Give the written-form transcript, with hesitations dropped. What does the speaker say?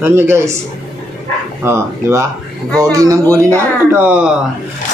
Ano nyo guys? Oh, di ba? Ang pogi ng bully na. Ano?